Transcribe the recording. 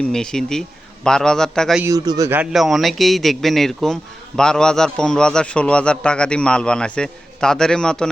Machine দিয়ে 12,000 টাকা ইউটিউবে ঘাটলে অনেকেই দেখবেন এরকম 12,000, 15,000, 16,000 টাকা দিয়ে মাল বানাইছে। তাদের মতন।